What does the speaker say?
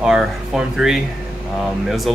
Our Form 3, it was a